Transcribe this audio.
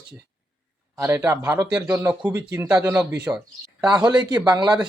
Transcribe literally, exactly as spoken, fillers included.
আর এটা ভারতের জন্য খুবই চিন্তাজনক বিষয়। তাহলে কি বাংলাদেশ?